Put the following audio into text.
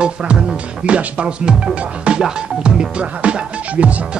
Farahani, ya, je balance mon pora, ya, pour tous mes prahata, je suis MC.